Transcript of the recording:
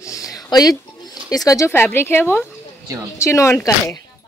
और ये इसका जो फैब्रिक है वो चिनॉन का है।